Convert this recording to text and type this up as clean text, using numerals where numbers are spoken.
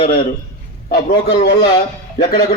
తయారయ్యారు. ఆ బ్రోకర్ల వల్ల ఎక్కడెక్కడ.